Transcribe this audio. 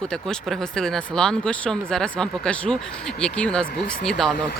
Також пригостили нас лангошем. Зараз вам покажу, який у нас був сніданок.